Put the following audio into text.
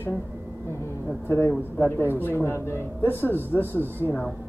And today was that day was clean. That day. This is you know.